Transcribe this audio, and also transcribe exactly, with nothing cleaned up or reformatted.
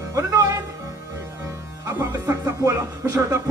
You know it? I put my socks a polo, my shirt a.